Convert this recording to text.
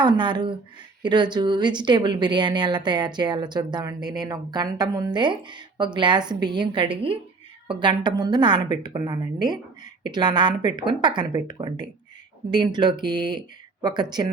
ఉన్నారు? ఈరోజు వెజిటేబుల్ బిర్యానీ ఎలా తయారు చేయాలో చూద్దామండి. నేను ఒక గంట ముందే ఒక గ్లాసు బియ్యం కడిగి ఒక గంట ముందు నానబెట్టుకున్నానండి. ఇట్లా నానబెట్టుకొని పక్కన పెట్టుకోండి. దీంట్లోకి ఒక చిన్న